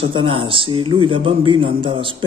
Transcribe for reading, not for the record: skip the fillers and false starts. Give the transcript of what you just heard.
Satanasi, lui da bambino andava spesso.